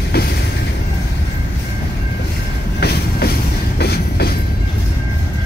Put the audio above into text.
(no speech)